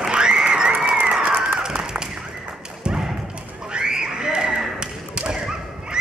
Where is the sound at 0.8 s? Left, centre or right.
Right.